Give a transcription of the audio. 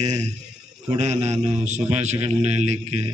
ಕೂಡ ನಾನು ಶುಭಾಶಯಗಳನ್ನ ಹೇಳಲಿಕ್ಕೆ.